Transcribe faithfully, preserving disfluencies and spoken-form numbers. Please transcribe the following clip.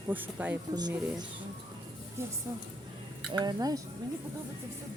Пошукай, поміряєш. Я все. Е, знаєш, мені подобається все.